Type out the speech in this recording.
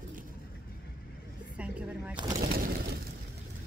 Thank you very much.